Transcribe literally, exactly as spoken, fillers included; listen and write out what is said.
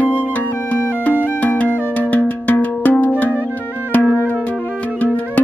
(no speech)